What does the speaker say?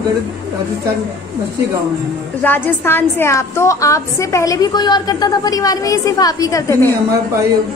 राजस्थान बस्ती गाँव है। राजस्थान से आप। तो आपसे पहले भी कोई और करता था परिवार में, ये सिर्फ आप ही करते थे? हमारे पास।